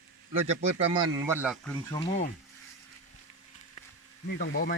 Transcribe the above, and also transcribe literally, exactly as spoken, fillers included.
เราจะเปิดประมาณวันละครึ่งชั่วโมง นี่ต้องบอกไหม